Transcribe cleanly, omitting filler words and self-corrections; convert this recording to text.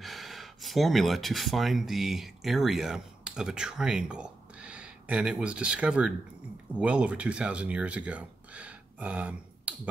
Formula to find the area of a triangle. And it was discovered well over 2,000 years ago by